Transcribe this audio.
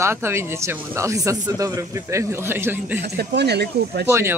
Sata, vidjet ćemo da li sam se dobro pripremila ili ne. A ste ponijeli kupaći? Ponijela.